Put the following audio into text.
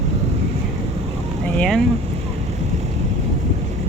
Ayan.